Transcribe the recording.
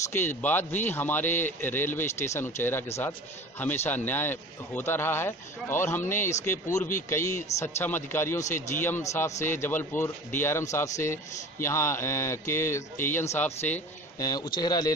उसके बाद भी हमारे रेलवे स्टेशन उचेहरा के साथ हमेशा न्याय होता रहा है और हमने इसके पूर्व भी कई सक्षम अधिकारियों से, जीएम साहब से, जबलपुर डीआरएम साहब से, यहाँ के एएन साहब से उचेहरा।